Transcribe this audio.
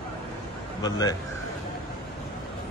بلے۔